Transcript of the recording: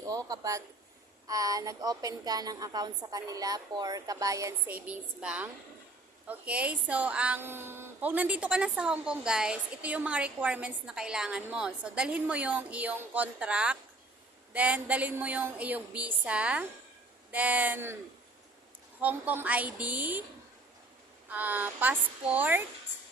Kapag nag-open ka ng account sa kanila for Kabayan Savings Bank. Okay, so kung nandito ka na sa Hong Kong, guys, ito yung mga requirements na kailangan mo. So dalhin mo yung iyong contract, then dalhin mo yung iyong visa, then Hong Kong ID, passport,